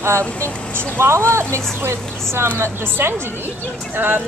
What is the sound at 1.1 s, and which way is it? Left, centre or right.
Speech, right.